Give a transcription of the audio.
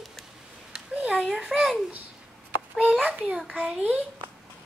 We are your friends. We love you, Kyrie.